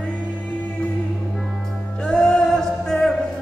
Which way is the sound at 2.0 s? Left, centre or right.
Centre.